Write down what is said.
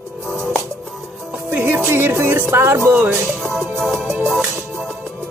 Fihir, Fihir, Fihir Star Boy.